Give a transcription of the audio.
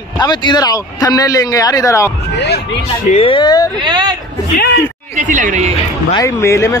अब इधर आओ, थंबनेल लेंगे यार, इधर आओ। शेर कैसी लग रही है भाई मेले में।